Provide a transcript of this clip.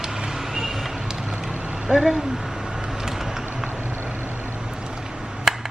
Aray.